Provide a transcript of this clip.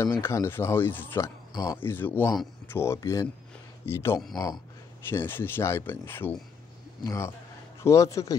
那边看的时候一直转啊，一直往左边移动啊，显示下一本书啊。除了这个。